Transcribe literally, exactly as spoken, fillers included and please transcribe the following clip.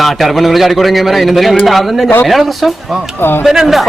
നാട്ടുകാർ പെണ്ണുങ്ങൾ ചാടിക്കൊടങ്ങിയ അതിനെന്താ അതിനാണ് പ്രശ്നം. ഇവനെന്താ?